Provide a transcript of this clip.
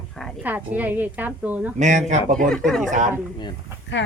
ค่ะ ค่ะสิได้เลขตามตัวเนาะ แม่นครับประบนคนอีสาน แม่น ค่ะ